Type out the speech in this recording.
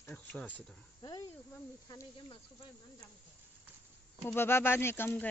180 টকা। वो बाबा बाद में कम कर।